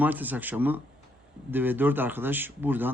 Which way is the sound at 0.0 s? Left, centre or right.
Centre.